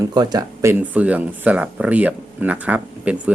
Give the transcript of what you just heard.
ก็จะเป็นเฟืองสลับเรียบนะครับ เป็นเฟือง